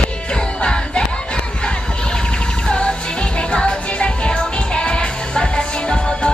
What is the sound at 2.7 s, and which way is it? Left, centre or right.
Music, centre.